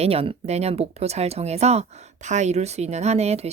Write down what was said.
내년 목표 잘 정해서 다 이룰 수 있는 한 해.